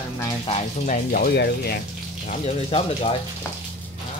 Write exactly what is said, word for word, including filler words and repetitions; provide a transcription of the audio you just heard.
Hôm nay anh Tài xuống đây em giỏi ghê luôn nha. Hổng giờ đi sớm được rồi. Đó.